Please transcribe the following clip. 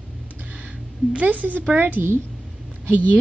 This is Bertie. He